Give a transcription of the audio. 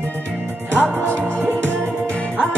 당신을.